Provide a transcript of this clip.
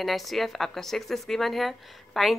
And HCF आपका 6 is given here. Find.